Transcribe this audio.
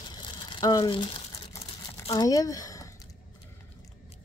I have